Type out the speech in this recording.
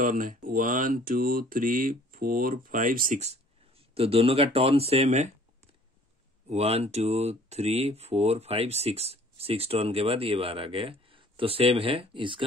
Turn है 1 2 3 4 5 6, तो दोनों का टर्न सेम है 1 2 3 4 5 6, 6 टर्न के बाद ये बाहर आ गया, तो सेम है इसका।